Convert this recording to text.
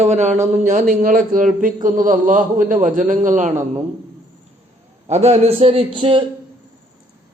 ാണെന്നും ഞാൻ നിങ്ങളെ കേൾപ്പിക്കുന്നത് അള്ളാഹുവിന്റെ വചനങ്ങളാണെന്നും അതനുസരിച്ച്.